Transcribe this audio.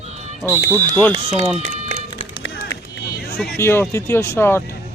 ও good গোল সুমন। সুপ্রিয় তৃতীয় shot.